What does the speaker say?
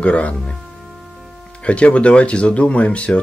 Гранны. Хотя бы давайте задумаемся о